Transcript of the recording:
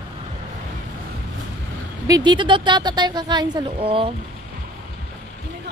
Babe, dito daw tata tayo kakain sa loob.